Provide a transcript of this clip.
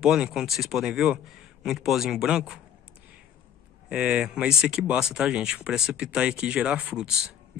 Pólen, como vocês podem ver, ó, muito pozinho branco. Mas isso aqui basta, tá, gente? Para essa pitaia aqui gerar frutos.